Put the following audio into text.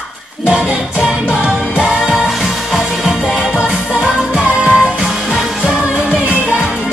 나는 잘 몰라. 아직 안 배웠어. 난 처음이라.